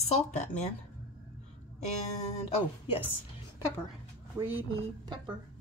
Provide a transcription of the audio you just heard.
Salt that, man. And, oh, yes, pepper. We need pepper.